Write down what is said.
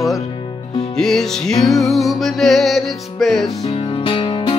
Is human at its best.